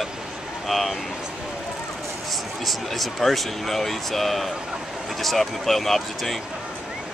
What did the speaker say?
He's a person, you know. He just happened to play on the opposite team.